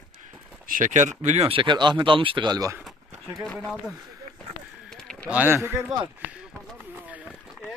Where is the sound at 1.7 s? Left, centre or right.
Right.